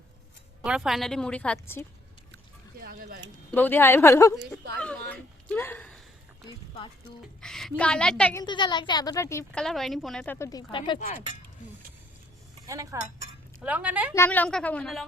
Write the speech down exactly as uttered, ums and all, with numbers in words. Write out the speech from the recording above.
আমরা ফাইনালি মুড়ি খাচ্ছি। বৌদি হাই ভালো। কালারটা কিন্তু যা লাগছে, এতটা ডিপ কালার হয়নি ফোনে, তো এত ডিপ দেখাচ্ছে। এনে খা, লঙ্কা নে। না, আমি লঙ্কা খাবো না।